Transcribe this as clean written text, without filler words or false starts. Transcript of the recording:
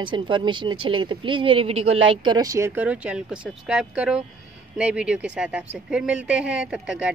Information अच्छी लगे तो प्लीज़ मेरी वीडियो को लाइक करो, शेयर करो, चैनल को सब्सक्राइब करो। नई वीडियो के साथ आपसे फिर मिलते हैं, तब तक।